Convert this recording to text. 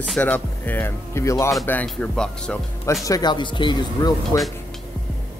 Set up and give you a lot of bang for your buck. So let's check out these cages real quick.